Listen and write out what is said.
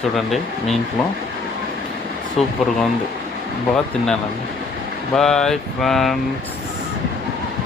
చూడండి, మీ ఇంట్లో సూపర్గా ఉంది. బాగా తిన్నానండి. Bye friends.